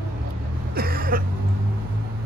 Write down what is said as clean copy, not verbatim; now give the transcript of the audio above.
(no speech)